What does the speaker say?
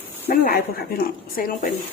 มันหลายพอค่ะพี่น้องใส่ลงไปนี่